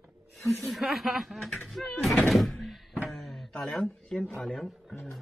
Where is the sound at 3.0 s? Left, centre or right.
Centre.